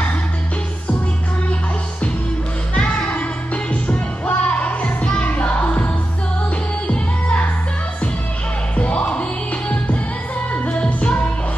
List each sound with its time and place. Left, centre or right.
2.7 s music: left
8.7 s music: left
10.5 s music: left